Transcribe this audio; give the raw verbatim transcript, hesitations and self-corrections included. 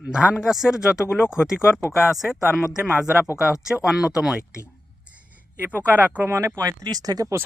ধান গাছের যতগুলো ক্ষতিকর পোকা আছে তার মধ্যে মাজরা পোকা হচ্ছে অন্যতম একটি। এ পোকার আক্রমণে পঁয়ত্রিশ থেকে।